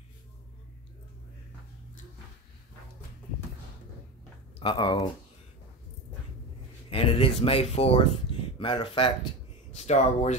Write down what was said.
Uh-oh. And it is May 4th. Matter of fact, Star Wars.